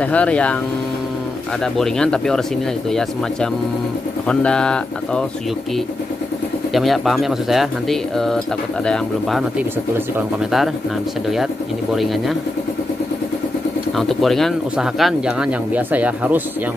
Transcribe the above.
Seher yang ada boringan tapi orisinil gitu ya, semacam Honda atau Suzuki. Ya, paham ya maksud saya. Nanti takut ada yang belum paham, nanti bisa tulis di kolom komentar. Nah, bisa dilihat ini boringannya. Nah, untuk boringan usahakan jangan yang biasa ya, harus yang